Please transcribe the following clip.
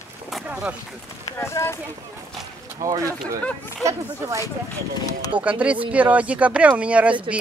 Здравствуйте. How are you today? Как вы поживаете? Окон 31 декабря у меня разбили.